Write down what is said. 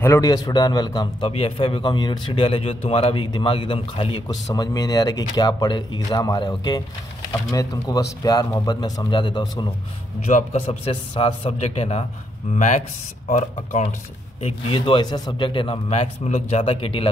Hello dear student, welcome. तो अभी FY BCom university वाले जो तुम्हारा भी दिमाग एकदम खाली है, कुछ समझ में ही नहीं आ रहा कि क्या पढ़े, एग्जाम आ रहा है। ओके, अब मैं तुमको बस प्यार मोहब्बत में समझा देता हूँ। सुनो, जो आपका सबसे सात सब्जेक्ट है ना, मैथ्स और अकाउंट्स, एक ये दो ऐसे सब्जेक्ट है ना, मैथ्स में लोग ज़्यादा केटी।